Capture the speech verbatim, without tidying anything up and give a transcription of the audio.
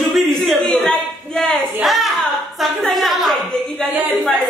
Should be the scapegoat. Like, yes. Yeah. Sacrificial lamb. If you are getting married.